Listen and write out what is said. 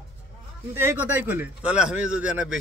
কিন্তু এই কথাই কইলে। তাহলে আমি যদি না।